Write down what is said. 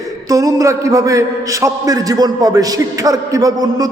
তরুণরা কিভাবে স্বপ্নের জীবন পাবে, শিক্ষার কিভাবে উন্নতি।